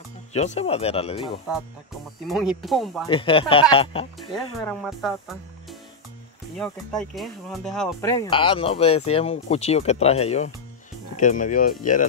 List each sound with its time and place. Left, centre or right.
0.3 s speech: centre
2.2 s speech: centre
3.1 s speech: centre
4.6 s speech: centre; by 12.1 s left